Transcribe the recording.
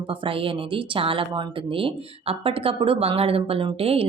Fry అనేది చాలా బాగుంటుంది. అప్పటికప్పుడు బంగాళదుంపలు ఉంటే.